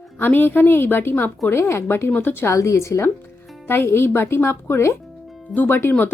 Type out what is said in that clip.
আমি এখানে এই বাটি মাপ করে এক বাটির মতো চাল দিয়েছিলাম, তাই এই বাটি মাপ করে দু বাটির মতো।